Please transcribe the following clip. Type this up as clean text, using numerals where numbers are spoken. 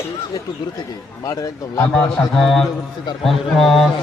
একটু দূর থেকে মাঠের একদম লাইন বরাবর থেকে ভিডিও করতেছি, তার কারণে এরকম।